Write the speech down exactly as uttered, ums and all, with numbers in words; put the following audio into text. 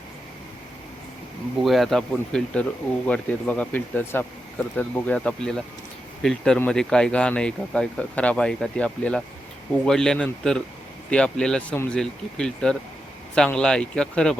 बघूयात आपण फिल्टर उघडतेत बघा, फिल्टर साफ करतात. बघूयात आपल्याला फिल्टरमध्ये काय घाण आहे का, काय ख- खराब आहे का, ते आपल्याला उघडल्यानंतर ते आपल्याला समजेल की फिल्टर चांगला आहे किंवा खराब.